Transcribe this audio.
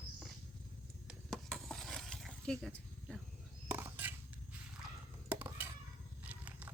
ঠিক আছে।